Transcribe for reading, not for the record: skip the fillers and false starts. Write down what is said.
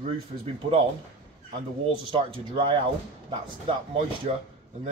Roof has been put on and the walls are starting to dry out. That's that moisture.